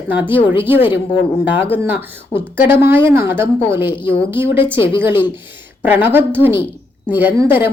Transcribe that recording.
നദി ഒഴുകി വരുമ്പോൾ ഉണ്ടാകുന്ന ഉത്കടമായ നാദം പോലെ യോഗിയുടെ ചെവികളിൽ പ്രണവധ്വനി നിരന്തരം.